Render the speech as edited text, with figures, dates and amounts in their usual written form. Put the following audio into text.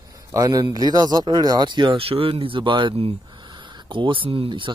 Einen Ledersattel, der hat hier schön diese beiden großen, ich sag